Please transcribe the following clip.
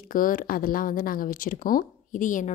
கர் அதெல்லாம் வந்து நாங்கள் வச்சுருக்கோம். இது என்னோட.